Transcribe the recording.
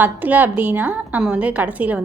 பத்தல அப்படின்னா நம்ம வந்து கடைசியில் வந்து.